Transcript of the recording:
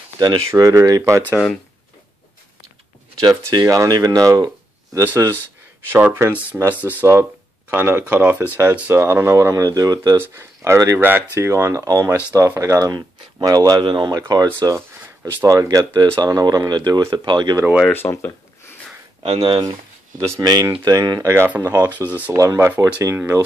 Dennis Schroeder 8x10. Jeff Teague, I don't even know. This is Sharprints messed this up, kind of cut off his head, so I don't know what I'm going to do with this. I already racked Teague on all my stuff. I got him my 11, all my cards, so I just thought I'd get this. I don't know what I'm going to do with it. Probably give it away or something. And then this main thing I got from the Hawks was this 11x14 Mill.